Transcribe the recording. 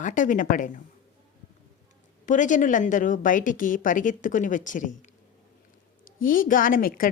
పాట వినపడెను. పురజనులందరూ బయటికి పరిగెత్తుకుని వచ్చిరి. ఈ గానమెక్కడ?